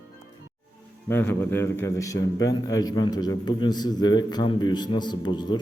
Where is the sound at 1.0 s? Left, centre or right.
Centre.